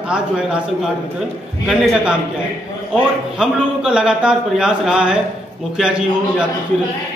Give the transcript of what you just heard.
आज जो है राशन कार्ड वितरण करने का काम किया है। और हम लोगों का लगातार प्रयास रहा है, मुखिया जी हो या तो फिर।